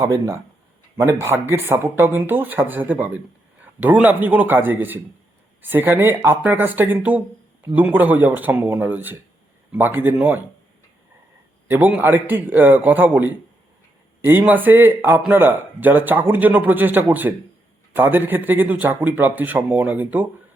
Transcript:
পাবেন না, মানে ভাগ্যের সাপোর্টটাও কিন্তু সাথে সাথে পাবেন। ধরুন আপনি কোনো কাজে গেছেন, সেখানে আপনার কাজটা কিন্তু দুম করে হয়ে যাওয়ার সম্ভাবনা রয়েছে, বাকিদের নয়। এবং আরেকটি কথা বলি, এই মাসে আপনারা যারা চাকুরির জন্য প্রচেষ্টা করছেন তাদের ক্ষেত্রে কিন্তু চাকুরি প্রাপ্তির সম্ভাবনা কিন্তু